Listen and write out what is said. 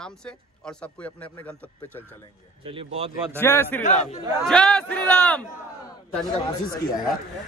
नाम से और सब कोई अपने अपने गंतव्य पे चलेंगे। चलिए, बहुत बहुत जय श्री राम, जय श्री राम। का कोशिश किया है।